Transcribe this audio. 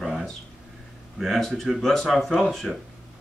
Christ. We ask that you would bless our fellowship.